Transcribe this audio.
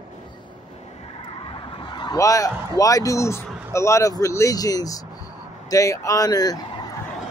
Why do a lot of religions, they honor